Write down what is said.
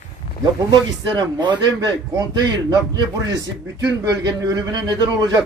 Yapılmak istenen maden ve konteyner nakliye projesi bütün bölgenin ölümüne neden olacak.